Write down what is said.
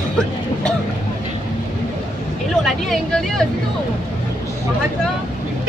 Eloklah dia angle dia situ. Ajar.